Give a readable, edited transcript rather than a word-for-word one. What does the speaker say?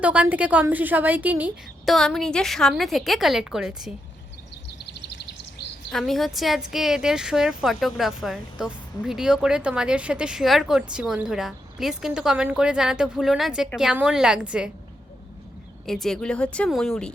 দোকান থেকে কম বেশি সবাই কিনি, তো আমি নিজের সামনে থেকে কালেক্ট করেছি। আমি হচ্ছে আজকে এদের শোয়ের ফটোগ্রাফার, তো ভিডিও করে তোমাদের সাথে শেয়ার করছি বন্ধুরা। প্লিজ কিন্তু কমেন্ট করে জানাতে ভুলো না যে কেমন লাগছে। এই যেগুলো হচ্ছে ময়ূরী।